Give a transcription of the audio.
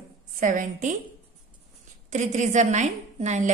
70, 3 3 are 9, 9.